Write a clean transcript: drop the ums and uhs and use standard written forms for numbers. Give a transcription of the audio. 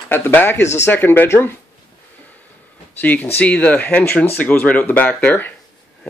At the back is the second bedroom. So you can see the entrance that goes right out the back there.